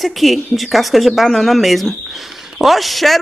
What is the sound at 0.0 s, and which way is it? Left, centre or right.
Speech, centre.